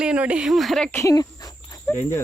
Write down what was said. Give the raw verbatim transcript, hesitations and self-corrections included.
ನೋಡಿ ಮರಕ್ಕೆ. ಡೇಂಜರ್.